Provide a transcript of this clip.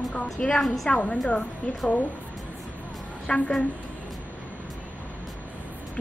膏，提亮一下我们的鼻头、山根。